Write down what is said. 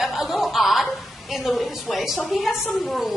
A little odd in his way, so he has some rules.